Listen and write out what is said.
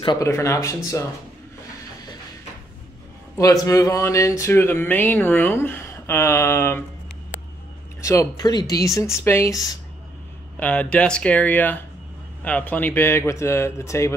A couple different options. So let's move on into the main room. So pretty decent space, desk area, plenty big with the table.